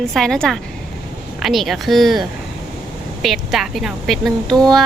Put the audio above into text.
ใส่นะจ๊ะ อันนี้ก็คือ เป็ดจ้ะพี่น้องเป็ดหนึ่งตัว